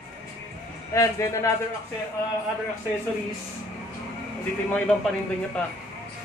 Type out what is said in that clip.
And then another other accessories. Dito yung mga ibang paninda niya pa.